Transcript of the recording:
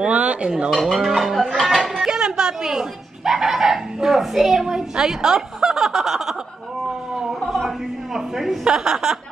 What in the world? Get him, puppy. Sandwich. Oh. Oh, you in my face?